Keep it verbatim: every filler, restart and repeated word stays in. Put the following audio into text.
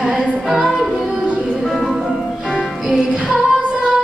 Because I knew you, because I.